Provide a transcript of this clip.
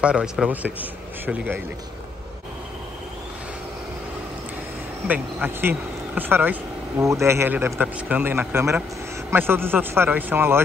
Faróis pra vocês. Deixa eu ligar ele aqui. Bem, aqui os faróis, o DRL deve estar piscando aí na câmera, mas todos os outros faróis são halógenos.